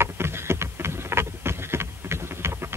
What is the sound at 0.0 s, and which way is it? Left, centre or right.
Boat, right.